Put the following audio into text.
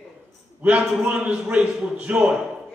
We have to run this race with joy.